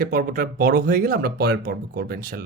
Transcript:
পর্বটা বড় হয়ে গেলে আমরা পরের পর্ব করবো ইনশাল্লাহ।